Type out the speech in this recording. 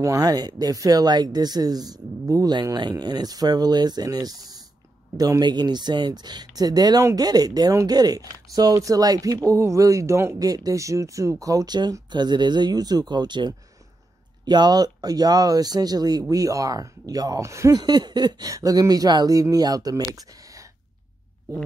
100. They feel like this is boo lang lang and it's frivolous and it's don't make any sense. They don't get it. They don't get it. So to like people who really don't get this YouTube culture, because it is a YouTube culture, y'all essentially, we are y'all. Look at me trying to leave me out the mix.